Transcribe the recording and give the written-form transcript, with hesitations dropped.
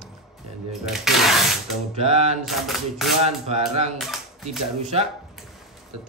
Mudah-mudahan sampai tujuan barang tidak rusak.